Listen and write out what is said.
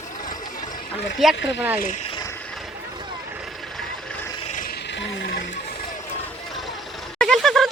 आमचं ट्रॅक्टर पण आले. गेलता तर.